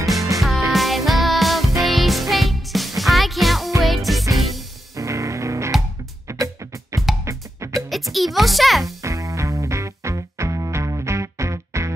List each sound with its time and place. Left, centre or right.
0.0 s music: centre
4.9 s music: right
7.9 s music: centre
9.0 s music: right